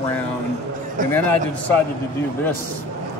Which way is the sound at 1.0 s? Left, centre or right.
Right.